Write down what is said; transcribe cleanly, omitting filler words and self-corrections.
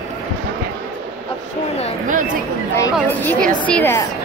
Okay. I'm gonna take the Oh, you can see that.